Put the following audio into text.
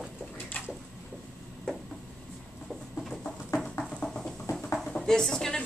This is going to